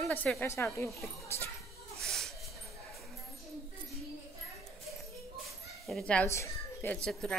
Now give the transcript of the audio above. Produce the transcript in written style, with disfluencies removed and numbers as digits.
ତ ସେଇପାଇଁ ସେ ଆଉ ଟିକେ। ଏବେ ଯାଉଛି ତେଜ।